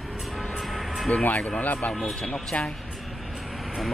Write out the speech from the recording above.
Bề ngoài của nó là bằng màu trắng ngọc trai.